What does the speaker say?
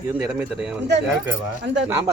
இருந்த இடமே தெரியாம. அந்த. நாம.